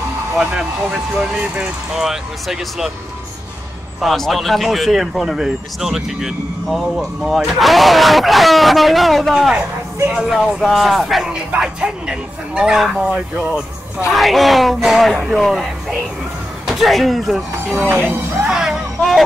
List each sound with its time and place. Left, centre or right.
0.4 s speech: centre
4.0 s speech: centre
11.2 s speech: centre
17.9 s speech: right
18.5 s music: centre